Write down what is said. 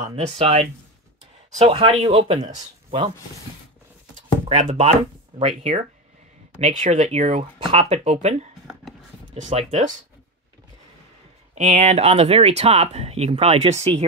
On this side. So how do you open this? Well, grab the bottom right here. Make sure that you pop it open, just like this. And on the very top, you can probably just see here.